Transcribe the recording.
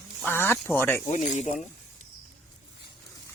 ปาดพอได้ โอ้ยนี่อีกดอกนึง